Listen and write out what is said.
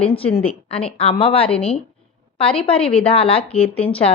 ఫలించింది అని అమ్మవారిని పరిపరి విధాలా కీర్తించారు.